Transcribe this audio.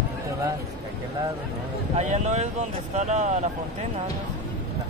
Te vas? ¿A qué lado? No. Allá no es donde está la fontana, ¿no? La